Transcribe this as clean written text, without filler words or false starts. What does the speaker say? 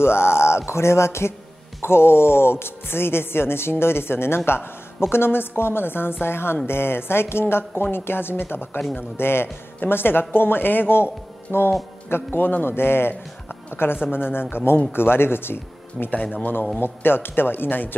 うわー、これは結構きついですよね。しんどいですよね。なんか僕の息子はまだ3歳半で、最近学校に行き始めたばかりなので、まして学校も英語の学校なので、あからさまななんか文句悪口みたいなものを持ってはきてはいない。